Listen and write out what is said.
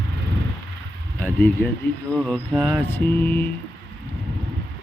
అదిగదిగో కాశీ.